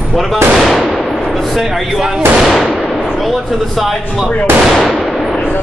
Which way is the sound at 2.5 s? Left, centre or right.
Centre.